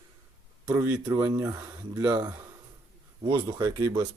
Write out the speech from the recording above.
Провітрювання для воздуха, який буде.